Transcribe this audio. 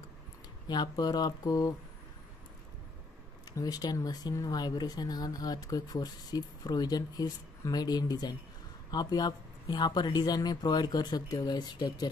यहाँ पर आपको withstand machine vibration and earthquake forces if provision is made in design. आप यहाँ पर डिज़ाइन में प्रोवाइड कर सकते हो गाइस स्ट्रक्चर।